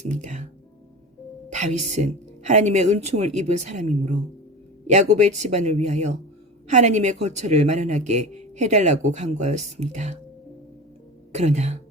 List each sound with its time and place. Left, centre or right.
0.1 s speech: right
1.5 s music: right
1.9 s speech: right
11.3 s speech: right